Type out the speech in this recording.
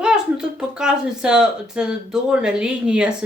Важно, тут показується це доля, лінія.